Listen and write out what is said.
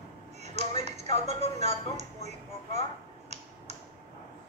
რომელიც ქალბატონ ნატომ მოიპოვა.